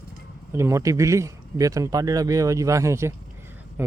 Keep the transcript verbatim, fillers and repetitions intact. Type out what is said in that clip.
હજી મોટી ભીલી, બે ત્રણ પાડેડા બે હજી વાહે છે.